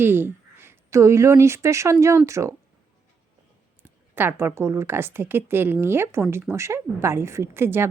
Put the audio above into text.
তৈল নিষ্পেষণ যন্ত্র। তারপর কলুর কাছ থেকে তেল নিয়ে পণ্ডিত মশাই বাড়ি ফিরতে যাবেন।